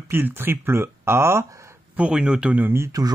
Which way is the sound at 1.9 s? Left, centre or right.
Right.